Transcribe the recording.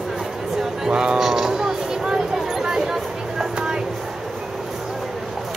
Wow.